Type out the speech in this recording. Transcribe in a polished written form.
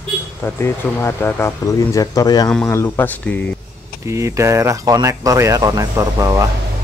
Tadi cuma ada kabel injektor yang mengelupas di daerah konektor ya, konektor bawah.